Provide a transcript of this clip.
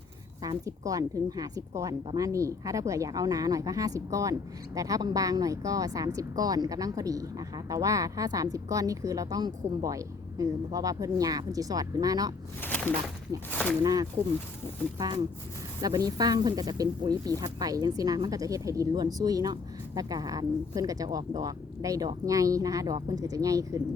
30 ก้อนถึง50ก้อนประมาณนี้ถ้าเผื่ออยากเอาหนาหน่อยก็50ก้อน แต่ถ้าบางๆหน่อยก็ 30 ก้อนกำลังพอดีนะคะ แต่ว่าถ้า 30 ก้อนนี่คือเราต้องคุมบ่อยเออเพราะว่าเพิ่นหญ้าเพิ่นสิสอดขึ้นมาเนาะเห็นบ่เนี่ยหนูหน้าคุมเป็นฟาง แล้วบัดนี้ฟางเพิ่นก็จะเป็นปุ๋ยปีถัดไปจังซี่นะมันก็จะเฮ็ดให้ดินร่วนซุยเนาะแล้วก็อันเพิ่นก็จะออกดอกได้ดอกใหญ่นะคะ ดอกเพิ่นก็จะใหญ่ขึ้น